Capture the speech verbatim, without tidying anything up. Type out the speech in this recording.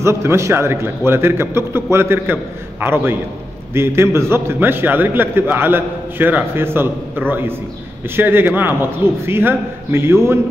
بالظبط ماشي على رجلك، ولا تركب توك توك ولا تركب عربية. دقيقتين بالظبط تمشي على رجلك تبقى على شارع فيصل الرئيسي. الشقة دي يا جماعة مطلوب فيها مليون.